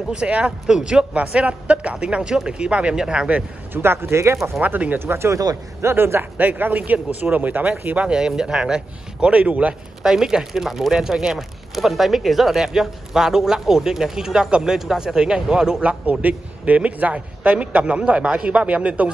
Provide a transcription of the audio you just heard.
Cũng sẽ thử trước và set up tất cả tính năng trước để khi ba em nhận hàng về chúng ta cứ thế ghép vào phòng hát gia đình là chúng ta chơi thôi, rất là đơn giản. Đây các linh kiện của Shure M18S khi bác nhà em nhận hàng đây có đầy đủ này, tay mic này, phiên bản màu đen cho anh em này. Cái phần tay mic này rất là đẹp nhá, và độ nặng ổn định này, khi chúng ta cầm lên chúng ta sẽ thấy ngay đó là độ nặng ổn định, đế mic dài, tay mic đầm nắm thoải mái khi bác em lên tông.